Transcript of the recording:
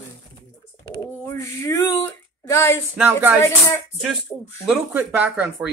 Oh, shoot. Guys, now, guys, right in there. Just a little quick background for you.